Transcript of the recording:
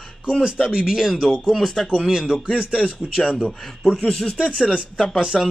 ¿Cómo está viviendo? ¿Cómo está comiendo? ¿Qué está escuchando? Porque si usted se la está pasando